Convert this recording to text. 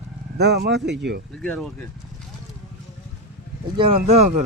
10 માં થઈ ગયો. 11 વાગે. 11 10 કરે.